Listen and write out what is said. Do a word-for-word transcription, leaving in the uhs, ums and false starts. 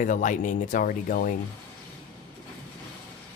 The lightning, it's already going.